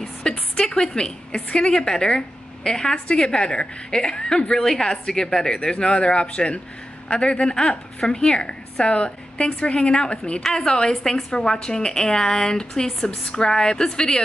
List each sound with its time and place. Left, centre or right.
0.0 s a woman's voice: centre
10.4 s a woman's voice: centre